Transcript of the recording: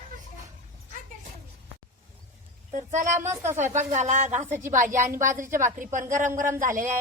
तर चला, मस्त स्वयंपाक झाला. घासाची भाजी आणि बाजरीच्या भाकरी पण गरम गरम झालेल्या आहे.